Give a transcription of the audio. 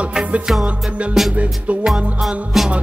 Me chant them your lyrics to one and all.